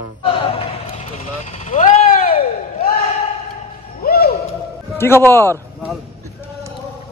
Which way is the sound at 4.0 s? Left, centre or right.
Left.